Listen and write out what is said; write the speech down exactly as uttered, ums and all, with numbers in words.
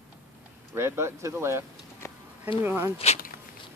Red button to the left. Hang on.